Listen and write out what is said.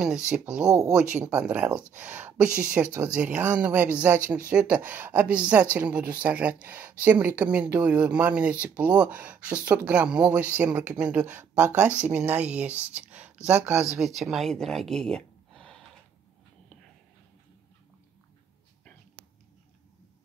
Тепло, очень понравилось. Бычье сердце Зыряновой обязательно. Все это обязательно буду сажать. Всем рекомендую. Мамино тепло, 600-граммовое всем рекомендую. Пока семена есть. Заказывайте, мои дорогие.